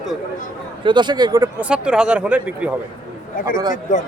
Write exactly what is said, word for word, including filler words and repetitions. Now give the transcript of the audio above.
সে দর্শক, এই গরুটি পঁচাত্তর হাজার হলে বিক্রি হবে। আপনারা।